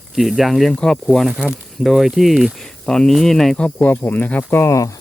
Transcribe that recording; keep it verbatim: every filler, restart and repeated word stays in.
กรีดยางเลี้ยงครอบครัวนะครับ โดยที่ตอนนี้ในครอบครัวผมนะครับก็